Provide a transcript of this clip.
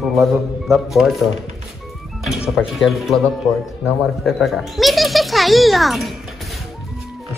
Pro lado da porta, ó. Essa parte aqui é pro lado da porta. Não, Mara, fica pra cá. Me deixa sair, homem.